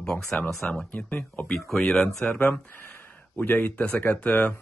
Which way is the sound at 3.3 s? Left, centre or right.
Left.